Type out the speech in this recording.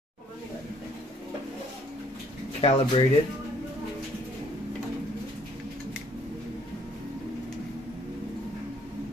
Calibrated.